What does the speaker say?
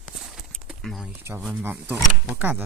No i chciałbym wam to pokazać.